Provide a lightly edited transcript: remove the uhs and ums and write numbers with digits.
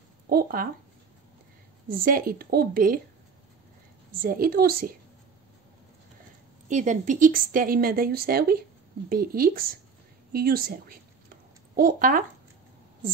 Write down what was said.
OA زائد OB زائد OC. إذا BX تاعي ماذا يساوي؟ BX يساوي OA.